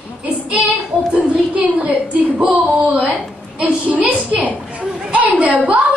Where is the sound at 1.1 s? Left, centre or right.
Right.